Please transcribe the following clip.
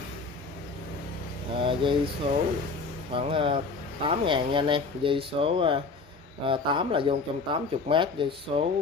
Dây số khoảng 8.000 nha anh em. Dây số 8 là vô 180m, dây số.